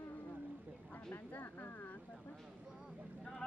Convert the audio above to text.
大班长啊，乖乖。